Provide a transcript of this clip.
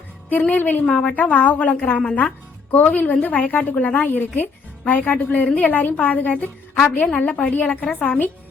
திருநெல்வேலி மாவட்டம் வாவகுளம் கிராமம் தான். கோவில் வந்து வயக்காட்டுக்குள்ளே தான் இருக்குது. வயக்காட்டுக்குள்ளே இருந்து எல்லாரையும் பாதுகாத்து அப்படியே நல்ல படி அளக்கிற சாமி.